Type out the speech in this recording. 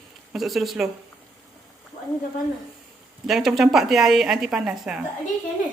Masuk slow-slow. Sebab ni dah panas. Jangan campak-campak, nanti air nanti panas lah. Tak ada macam mana?